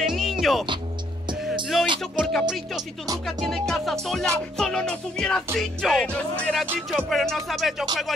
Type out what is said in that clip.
Niño. Lo hizo por capricho, si tu ruca tiene casa sola, solo nos hubieras dicho. Nos hubieras dicho, pero no sabes, yo juego.